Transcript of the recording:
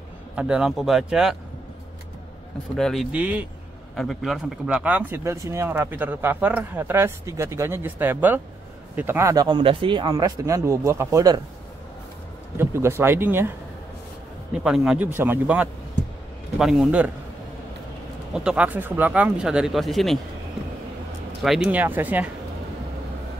Ada lampu baca yang sudah LED, airbag pilar sampai ke belakang, seatbelt di sini yang rapi tertutup cover, headrest tiga-tiganya adjustable. Di tengah ada akomodasi armrest dengan dua buah cup holder. Jok juga sliding ya. Ini paling maju bisa maju banget. Ini paling mundur. Untuk akses ke belakang bisa dari tuas di sini. Sliding ya aksesnya.